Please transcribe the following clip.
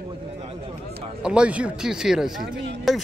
الله يجيب التيسير اسيدي.